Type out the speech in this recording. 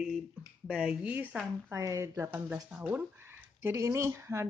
Bayi sampai 18 tahun. Jadi ini.